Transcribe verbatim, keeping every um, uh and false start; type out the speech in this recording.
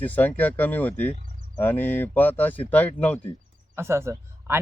ती संख्या कमी होती आणि पात अशी टाईट नव्हती. असं असं. आणि.